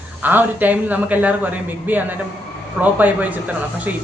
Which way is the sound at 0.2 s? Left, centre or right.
Right.